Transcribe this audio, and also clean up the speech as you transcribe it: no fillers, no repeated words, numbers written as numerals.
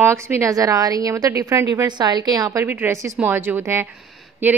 Frocks भी नज़र आ रही हैं, मतलब different different style के यहाँ पर भी ड्रेसेस मौजूद हैं। ये।